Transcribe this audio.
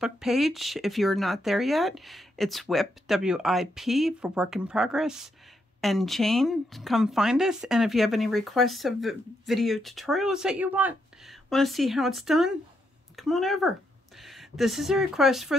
page if you're not there yet. It's WIP, W-I-P, for Work in Progress and Chain. Come find us. And if you have any requests of video tutorials that you want to see how it's done, come on over. This is a request for